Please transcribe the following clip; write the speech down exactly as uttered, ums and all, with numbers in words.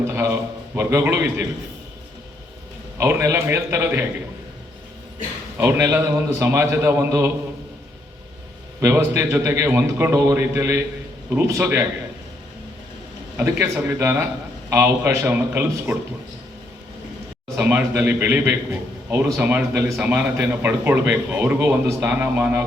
ಅಂತಹ ವರ್ಗಗಳೂ ಇದ್ದೇವೆ. ಅವ್ರನ್ನೆಲ್ಲ ಮೇಲ್ತರೋದು ಹೇಗೆ? ಅವ್ರನ್ನೆಲ್ಲ ಒಂದು ಸಮಾಜದ ಒಂದು ವ್ಯವಸ್ಥೆ ಜೊತೆಗೆ ಹೊಂದ್ಕೊಂಡು ಹೋಗೋ ರೀತಿಯಲ್ಲಿ ರೂಪಿಸೋದು ಹೇಗೆ? ಅದಕ್ಕೆ ಸಂವಿಧಾನ ಆ ಅವಕಾಶವನ್ನು ಕಲ್ಪಿಸ್ಕೊಡ್ತು. ಸಮಾಜದಲ್ಲಿ ಬೆಳಿಬೇಕು, ಅವರು ಸಮಾಜದಲ್ಲಿ ಸಮಾನತೆಯನ್ನು ಪಡ್ಕೊಳ್ಬೇಕು, ಅವ್ರಿಗೂ ಒಂದು ಸ್ಥಾನಮಾನ.